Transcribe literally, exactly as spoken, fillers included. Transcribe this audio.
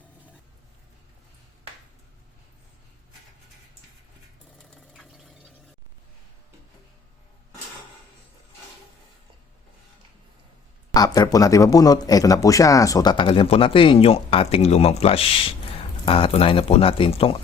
After po natin mabunot, eto na po siya. So tatanggalin po natin yung ating lumang flash. At unahin na po natin itong